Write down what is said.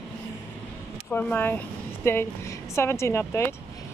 For my day 17 update.